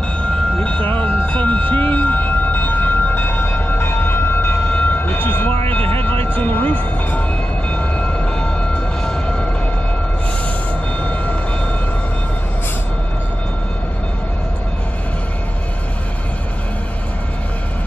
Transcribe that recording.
2017, which is why the headlights on the roof.